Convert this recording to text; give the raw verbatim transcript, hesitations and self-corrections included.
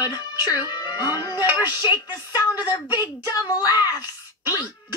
True. I'll never shake the sound of their big dumb laughs. Wait.